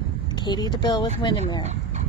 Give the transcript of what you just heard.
Katie DeBill with Windermere.